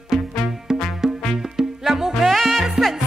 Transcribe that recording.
La mujer.